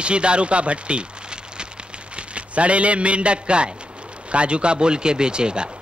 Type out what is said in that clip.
देशी दारू का भट्टी, सड़ेले मेंढक का है, काजू का बोल के बेचेगा।